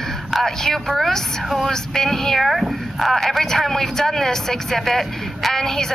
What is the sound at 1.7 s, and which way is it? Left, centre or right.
Speech, centre.